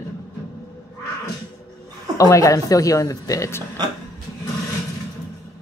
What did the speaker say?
Oh my god, I'm still healing this bitch.